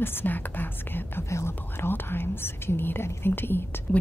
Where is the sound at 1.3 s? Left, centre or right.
Left.